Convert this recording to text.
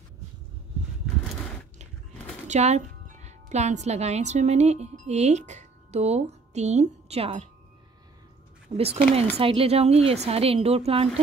4 plants लगाए इसमें मैंने, 1 2 3 4। अब इसको मैं इनसाइड ले जाऊंगी। ये सारे इंडोर प्लांट हैं।